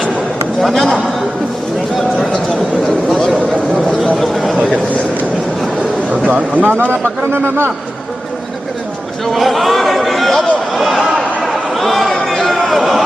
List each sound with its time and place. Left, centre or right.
0.6 s a man's voice: centre
4.2 s a sound: centre
6.1 s speech: right
7.0 s speech: right
9.2 s chatter: centre
10.8 s a man's voice: centre
11.4 s chatter: centre